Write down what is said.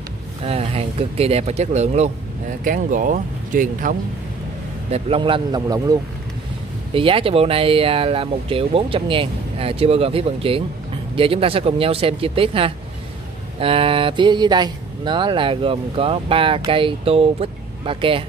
Hàng cực kỳ đẹp và chất lượng luôn. Cán gỗ truyền thống đẹp long lanh lồng lộn luôn. Thì giá cho bộ này là 1.400.000, chưa bao gồm phí vận chuyển. Giờ chúng ta sẽ cùng nhau xem chi tiết ha. Phía dưới đây nó là gồm có 3 cây tô vít ba ke.